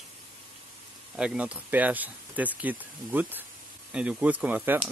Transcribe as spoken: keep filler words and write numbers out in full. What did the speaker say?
Avec notre P H test kit goutte. Et du coup, ce qu'on va faire,